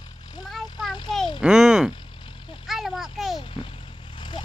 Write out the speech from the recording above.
ខ្ញុំឲ្យកងគេ ខ្ញុំឲ្យលមកគេ។